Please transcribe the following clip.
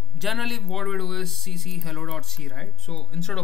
Generally what we do is cc hello.c, right? So instead of